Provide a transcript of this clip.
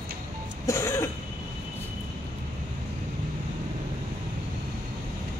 (no speech)